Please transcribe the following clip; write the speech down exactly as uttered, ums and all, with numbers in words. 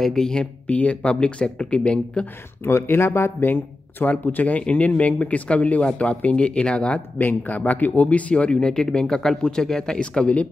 रह गई है P public sector की बैंक। और इलाहाबाद बैंक सवाल पूछे गए इंडियन बैंक में किसका विलय हुआ, तो आप कहेंगे इलाहाबाद बैंक का। बाकी ओबीसी और यूनाइटेड बैंक का कल पूछा गया था, इसका विलय।